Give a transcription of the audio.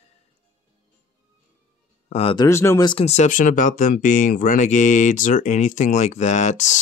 There's no misconception about them being renegades or anything like that.